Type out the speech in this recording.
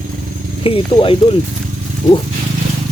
Hito, idol.